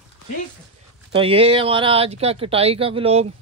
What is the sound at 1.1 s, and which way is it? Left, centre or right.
Speech, centre.